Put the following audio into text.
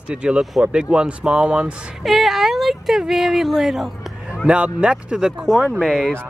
Did you look for? Big ones, small ones? I like the very little. Now, next to the corn maze,